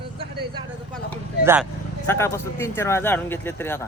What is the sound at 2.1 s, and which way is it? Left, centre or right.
Speech, centre.